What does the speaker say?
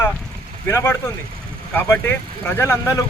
వినబడుతుంది. కాబట్టి ప్రజలందరూ.